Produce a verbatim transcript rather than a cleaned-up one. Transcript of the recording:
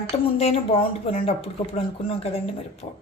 అంటే ముందైనా బాగుండిపోనండి, అప్పటికప్పుడు అనుకున్నాం కదండి మరి.